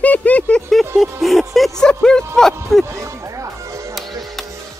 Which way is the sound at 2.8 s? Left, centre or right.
Right.